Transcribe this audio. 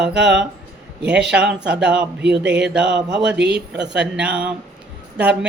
യേഷാം സദാഭ്യുദേതാ ഭവതി പ്രസന്ന.